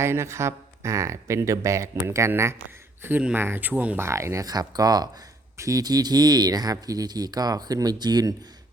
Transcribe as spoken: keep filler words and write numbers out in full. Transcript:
นะครับอ่าเป็น The แบกเหมือนกันนะ ขึ้นมาช่วงบ่ายนะครับ ก็ พี ที ที นะครับ พี ที ที ก็ขึ้นมายืน